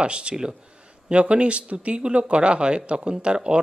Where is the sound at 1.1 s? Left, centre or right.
Right.